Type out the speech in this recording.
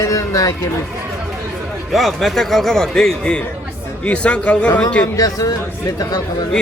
Hakemi. Ya Mete Kalkavan değil değil. İhsan Kalkavan Tamam ki amcası Mete Kalkavan.